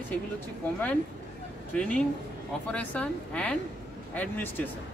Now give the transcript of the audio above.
সেগুলো হচ্ছে command, training, operation and administration.